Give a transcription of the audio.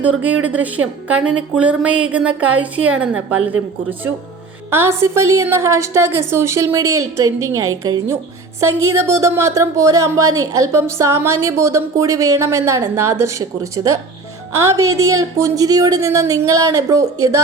ദുർഗയുടെ ദൃശ്യം കണ്ണിന് കുളിർമയേകുന്ന കാഴ്ചയാണെന്ന് പലരും കുറിച്ചു. ആസിഫ് അലി എന്ന ഹാഷ്ടാഗ് സോഷ്യൽ മീഡിയയിൽ ട്രെൻഡിംഗ് ആയി കഴിഞ്ഞു. സംഗീതബോധം മാത്രം പോരാ അംബാനി, അല്പം സാമാന്യബോധം കൂടി വേണമെന്നാണ് നാദിർഷ കുറിച്ചത്. ആ വേദിയിൽ പുഞ്ചിരിയോട് നിന്ന നിങ്ങളാണ് ബ്രോ.